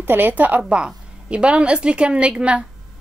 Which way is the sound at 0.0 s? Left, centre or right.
Right.